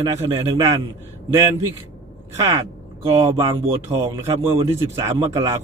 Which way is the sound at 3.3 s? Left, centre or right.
Centre.